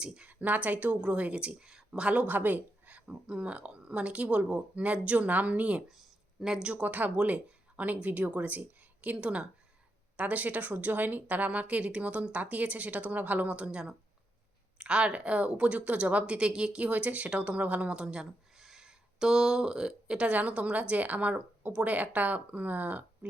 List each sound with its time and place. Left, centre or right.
0.0 s a woman's voice: centre
0.3 s speech: right; by 2.0 s centre
2.0 s speech: right
5.9 s speech: centre
6.8 s speech: right